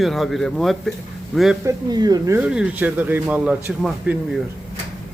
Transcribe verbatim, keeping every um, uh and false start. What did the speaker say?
Habire. Muhabbet, müebbet mi yiyor? Ne örüyor içeride kıymalılar? Çıkmak bilmiyor.